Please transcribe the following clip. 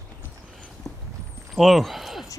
Hello.